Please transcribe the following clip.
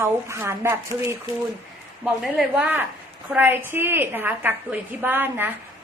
ผลาญแบบทวีคูณ บอกได้เลยว่าใครที่นะคะกักตัวอยู่ที่บ้านนะ